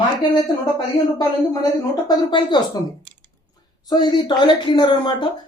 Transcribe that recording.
Market అయితే 115 రూపాయలు ఉంది, మనది 110 రూపాయలకే వస్తుంది. సో ఇది టాయిలెట్ క్లీనర్ అనమాట.